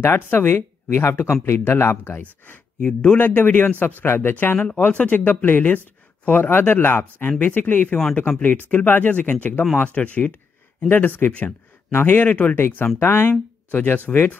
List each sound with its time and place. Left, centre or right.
0.0 s speech: left
2.9 s speech: centre
3.2 s speech: left
4.6 s speech: left
13.7 s speech: left